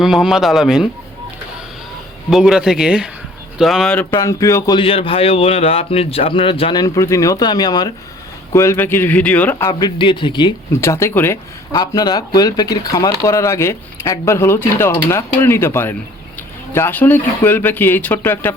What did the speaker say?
আমি মোহাম্মদ আলামিন, বগুড়া থেকে। তো আমার প্রাণপ্রিয় কলিজার ভাই ও বোনেরা, আপনারা জানেন প্রতিনিয়ত আমি আমার কোয়েল পাখির ভিডিওর আপডেট দিয়ে থাকি, যাতে করে আপনারা কোয়েল পাখির খামার করার আগে একবার হলেও চিন্তা ভাবনা করে নিতে পারেন যে আসলে কি কোয়েল পাখি এই ছোট্ট একটা